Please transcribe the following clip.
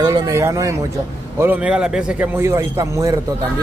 Olomega no hay mucho. Olomega las veces que hemos ido ahí está muerto también.